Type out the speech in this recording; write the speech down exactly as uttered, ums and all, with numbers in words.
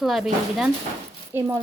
Слабый ligidan.